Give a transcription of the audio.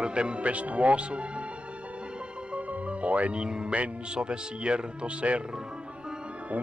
Tempestuoso o en inmenso desierto ser.